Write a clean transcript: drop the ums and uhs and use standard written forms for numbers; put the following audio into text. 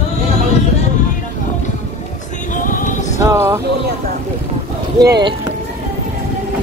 Oh. Yeah.